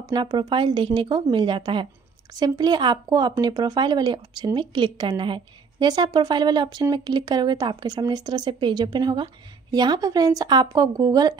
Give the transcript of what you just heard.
अपना प्रोफाइल देखने को मिल जाता है। सिंपली आपको अपने प्रोफाइल वाले ऑप्शन में क्लिक करना है। जैसे आप प्रोफाइल वाले ऑप्शन में क्लिक करोगे तो आपके सामने इस तरह से पेज ओपन होगा। यहाँ पर फ्रेंड्स आपको गूगल